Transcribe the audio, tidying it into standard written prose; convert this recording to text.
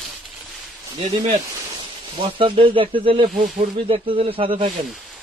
Readymade বস্তার dress দেখতে চাইলে, ফোরপি দেখতে চাইলে সাথে থাকেন।